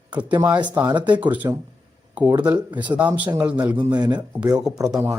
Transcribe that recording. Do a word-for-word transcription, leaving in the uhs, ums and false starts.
കൃത്യമായ സ്ഥാനത്തെക്കുറിച്ചും കൂടുതൽ വിശദാംശങ്ങൾ നൽകുന്നതിന് ഉപയോഗപ്രദമാണ്.